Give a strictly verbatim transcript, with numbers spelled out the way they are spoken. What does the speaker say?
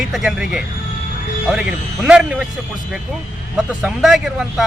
ರೈತ ಜನರಿಗೆ ಅವರಿಗೆ ಪುನರ್ನಿವಾಸ ಕೊಡಿಸಬೇಕು ಮತ್ತು ಸಮುದಾಯ ಇರುವಂಥ.